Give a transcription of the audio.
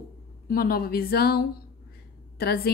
uma nova visão, trazendo.